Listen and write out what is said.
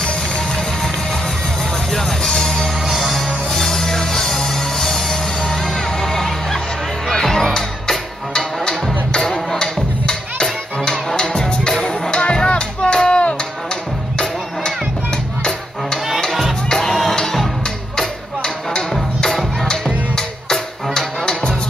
Vai, Raffo!